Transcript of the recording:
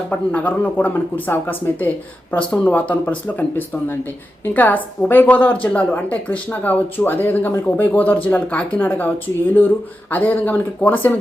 విశాఖపట్నం నగరంలో కూడా మనకు కురిసే అవకాశం అయితే ప్రస్తుతం ఉన్న వాతావరణ పరిస్థితుల్లో కనిపిస్తుందండి. ఇంకా ఉభయ గోదావరి జిల్లాలు అంటే కృష్ణా కావచ్చు, అదేవిధంగా మనకి ఉభయ గోదావరి జిల్లాలు కాకినాడ కావచ్చు, ఏలూరు, అదేవిధంగా మనకి కోనసీమ.